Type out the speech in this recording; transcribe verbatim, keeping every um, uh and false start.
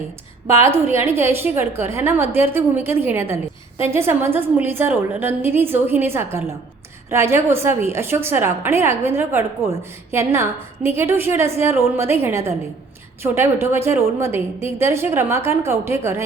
बाळा धुरी आणि जयश्री गडकर ह्यांना मध्यवर्ती भूमिकेत घेण्यात आले. त्यांच्या समंजस मुलीचा रोल नंदिनी जोग हिने साकारला. राजा गोसावी, अशोक सराफ आणि राघवेंद्र कडकोळ यांना निगेटिव्ह शेड असलेल्या रोलमध्ये घेण्यात आले. छोट्या विठोबाच्या रोलमध्ये दिग्दर्शक रमाकांत कवठेकर.